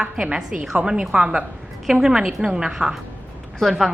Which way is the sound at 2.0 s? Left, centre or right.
Centre.